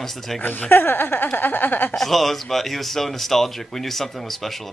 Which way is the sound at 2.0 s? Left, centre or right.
Centre.